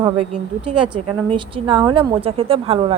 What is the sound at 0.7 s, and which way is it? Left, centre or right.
Speech, right.